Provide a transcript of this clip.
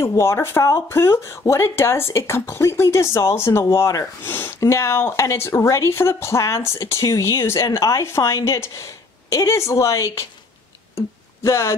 Waterfowl poo, what it does, it completely dissolves in the water. Now, and it's ready for the plants to use, and I find it is like the